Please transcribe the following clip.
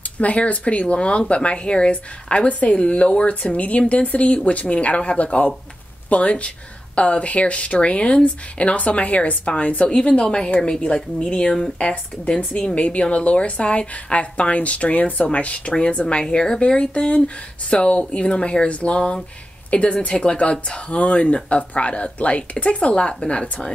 My hair is pretty long, but my hair is, I would say, lower to medium density, which meaning I don't have like a bunch of hair strands, and also my hair is fine. So even though my hair may be like medium-esque density, maybe on the lower side, I have fine strands, so my strands of my hair are very thin. So even though my hair is long, it doesn't take like a ton of product. Like, it takes a lot, but not a ton.